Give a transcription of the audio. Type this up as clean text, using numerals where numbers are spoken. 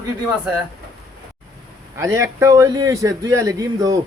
মুরগির ডিম আছে? আরে একটা ওইলি হইছে, দুই আলি ডিম দো।